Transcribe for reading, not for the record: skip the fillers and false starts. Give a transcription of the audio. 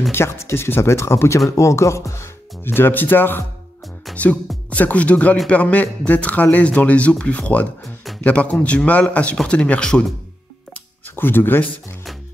Carte, qu'est-ce que ça peut être? Un Pokémon eau encore? Je dirais Petit Art. Sa couche de gras lui permet d'être à l'aise dans les eaux plus froides. Il a par contre du mal à supporter les mers chaudes. Sa couche de graisse.